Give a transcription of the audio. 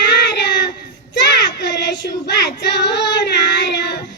चाकर शुभाच होणार.